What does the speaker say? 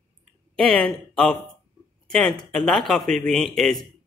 And of 10th, a lack of reading is.